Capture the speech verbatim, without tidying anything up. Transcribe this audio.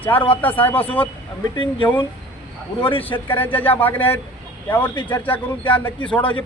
चार वाजता साहेबासोबत मिटिंग घेऊन उर्वरित शेतकऱ्यांच्या ज्या मागण्या आहेत त्यावरती चर्चा करून त्या नक्की सोडवायचे.